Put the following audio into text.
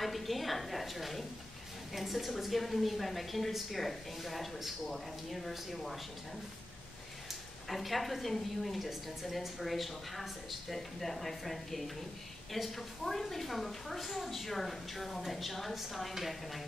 I began that journey, and since it was given to me by my kindred spirit in graduate school at the University of Washington, I've kept within viewing distance an inspirational passage that my friend gave me. And it's purportedly from a personal journal that John Steinbeck and I